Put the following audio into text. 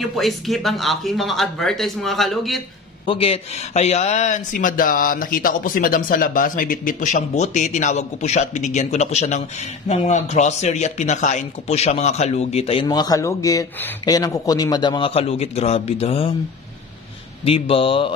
Niyo po skip ang aking mga advertise, mga kalugit. Lugit. Ayan, si Madam. Nakita ko po si Madam sa labas. May bitbit po siyang buti. Tinawag ko po siya at binigyan ko na po siya ng mga grocery at pinakain ko po siya, mga kalugit. Ayan, mga kalugit. Ayan ang kuko ni Madam, mga kalugit. Grabe, dam. Diba?